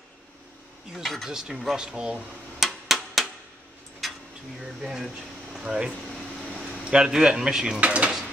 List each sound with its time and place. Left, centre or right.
0.9 s speech: centre
1.3 s speech: centre
2.6 s a sound: centre
4.6 s speech: centre
7.8 s speech: right